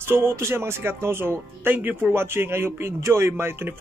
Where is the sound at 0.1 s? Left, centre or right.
Right.